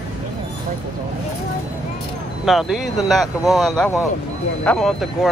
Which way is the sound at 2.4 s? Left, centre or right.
Centre.